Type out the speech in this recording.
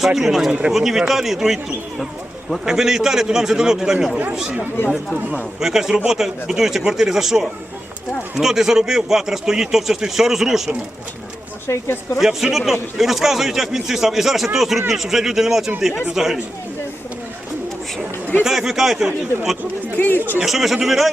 Трудності. В одній в Італії, другій тут. Якби не Італія, то нам вже давно туди мітно всім. Бо якась робота, будуються квартири за що? Хто де заробив, ватра стоїть, то все стоїть, все розрушено. І абсолютно розказують, як він це сам. І зараз ще то зробіть, щоб вже люди не мали чим дихати взагалі. Ну так як ви кажете, от, якщо ви ще довіряєте,